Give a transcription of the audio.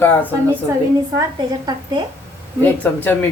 काय असेल आता मी नसेल ते. चवीनुसार त्याच्यात टाकते. एक चमचा मीठ.